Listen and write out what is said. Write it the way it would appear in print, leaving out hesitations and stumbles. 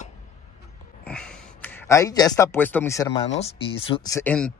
Ahí ya está puesto, mis hermanos, y en